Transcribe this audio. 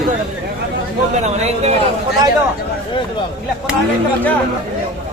কমবে না মানে। কোথায়?